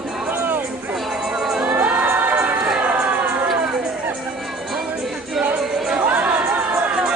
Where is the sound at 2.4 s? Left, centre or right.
Right.